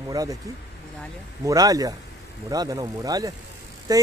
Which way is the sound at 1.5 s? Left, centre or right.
Centre.